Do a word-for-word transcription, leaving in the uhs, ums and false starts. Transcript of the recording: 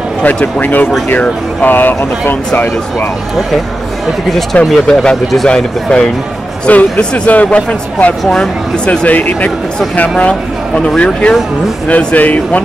Tried to bring over here uh, on the phone side as well. Okay. If you could just tell me a bit about the design of the phone. So this is a reference platform. This has a eight megapixel camera on the rear here. Mm-hmm. It has a one.